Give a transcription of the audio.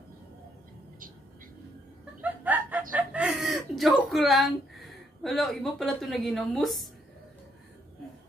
Joke lang. Wala, iba pala ito na ginamos.